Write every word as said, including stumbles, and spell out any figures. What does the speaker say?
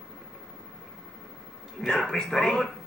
Nicht.